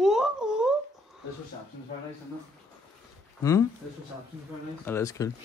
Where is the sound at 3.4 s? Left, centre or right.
Centre.